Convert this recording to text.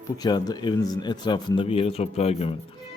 Bu kağıdı evinizin etrafında bir yere toprağa gömün.